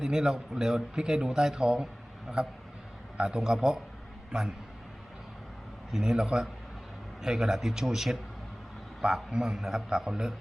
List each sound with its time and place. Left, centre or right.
0.0 s a man's voice: centre
2.3 s a man's voice: centre
5.9 s a man's voice: centre